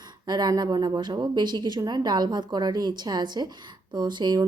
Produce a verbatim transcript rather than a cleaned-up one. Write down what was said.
রান্না বান্না বসাবো। বেশি কিছু নয়, ডাল ভাত করারই ইচ্ছা আছে, তো সেই।